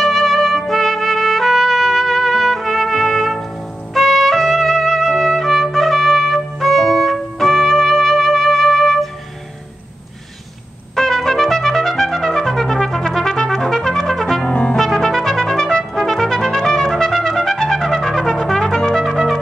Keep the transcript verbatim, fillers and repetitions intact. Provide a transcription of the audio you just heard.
(no speech)